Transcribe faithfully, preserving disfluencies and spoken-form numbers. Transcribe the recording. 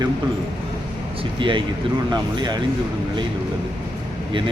Temple சிட்டியாகிய Tiruvannamalai அழிந்துவிடும் நிலையில் உள்ளது. எனவே.